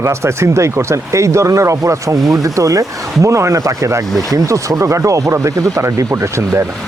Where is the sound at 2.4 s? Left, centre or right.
Right.